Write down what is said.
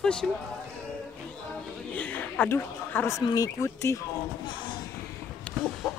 Aduh, harus mengikuti.